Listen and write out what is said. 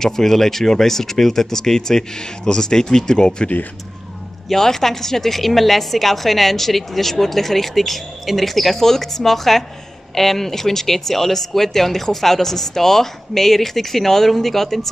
Die in den letzten Jahren besser gespielt hat, das GC, dass es dort weitergeht für dich. Ja, ich denke, es ist natürlich immer lässig, auch können einen Schritt in der sportlichen Richtung, in Richtung Erfolg zu machen. Ich wünsche GC alles Gute und ich hoffe auch, dass es da mehr in Richtung Finalrunde geht in